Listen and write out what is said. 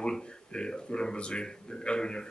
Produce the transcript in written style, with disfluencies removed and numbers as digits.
A különböző előnyök.